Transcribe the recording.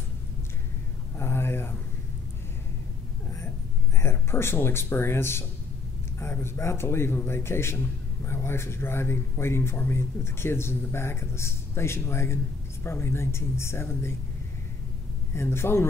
I had a personal experience. I was about to leave on vacation. My wife was driving, waiting for me with the kids in the back of the station wagon. It's probably 1970. And the phone